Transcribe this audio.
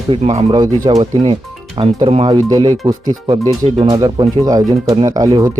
अमरावतीच्या वतीने आंतरमहाविद्यालय कुस्ती स्पर्धेचे 2025 आयोजन करण्यात आले होते.